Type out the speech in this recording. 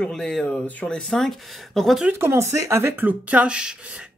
Sur les 5. Donc on va tout de suite commencer avec le cash.